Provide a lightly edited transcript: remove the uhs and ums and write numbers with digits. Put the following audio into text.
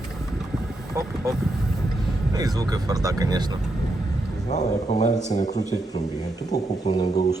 Хоп-хоп. Ну і звуки Форда, звісно. Знали, як в Америці не крутять пробіги. Тупо куплено бушне.